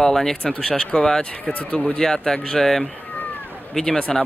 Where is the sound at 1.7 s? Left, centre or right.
Left.